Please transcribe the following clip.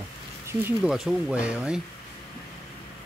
싱싱도가 좋은 거예요.